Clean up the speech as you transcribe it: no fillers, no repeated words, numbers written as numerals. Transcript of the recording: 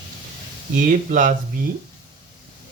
A plus B.